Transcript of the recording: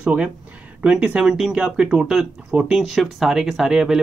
हो गए। 2017 के आपके टोटल 14 शिफ्ट सारे के सारे अवेलेबल।